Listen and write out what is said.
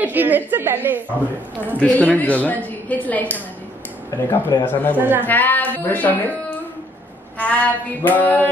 टीनेजचं ballet. Disconnect झाला. हेच life आहे माझी. अरे बापरे, असं नाही बोलायचं. Happy.